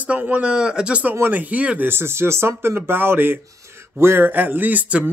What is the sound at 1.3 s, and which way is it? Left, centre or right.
Speech, right.